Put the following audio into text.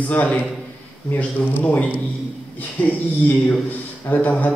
Зале между мной и ею. В этом году.